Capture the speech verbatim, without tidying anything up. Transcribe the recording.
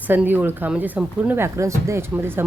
संधी ओळखा, म्हणजे संपूर्ण व्याकरणसुद्धा याच्यामध्ये.